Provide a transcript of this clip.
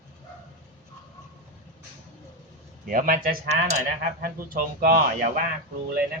เดี๋ยวมันจะช้าหน่อยนะครับ ท่านผู้ชมก็อย่าว่าครูเลยนะ